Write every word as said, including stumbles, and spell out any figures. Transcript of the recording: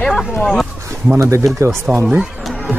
మన దగ్గరికి వస్తూ ఉంది.